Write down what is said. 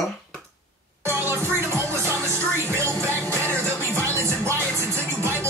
All our freedom, homeless on the street. Build back better, there'll be violence and riots until you Bible.